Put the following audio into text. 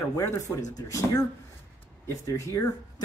Where their foot is, if they're here, if they're here,